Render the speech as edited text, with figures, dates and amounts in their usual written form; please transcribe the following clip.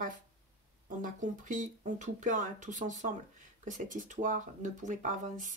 Bref, on a compris, en tout cas, hein, tous ensemble, que cette histoire ne pouvait pas avancer.